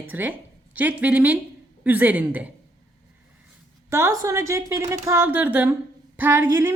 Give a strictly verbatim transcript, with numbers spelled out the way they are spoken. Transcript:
Cetvelimin üzerinde. Daha sonra cetvelimi kaldırdım. Pergelim.